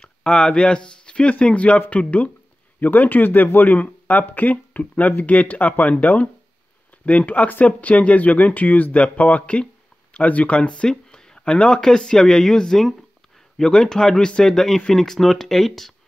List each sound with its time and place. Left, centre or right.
0.2 s speech: left
2.8 s speech: left
7.6 s speech: left
10.9 s a sound: centre
11.5 s speech: left
14.4 s speech: centre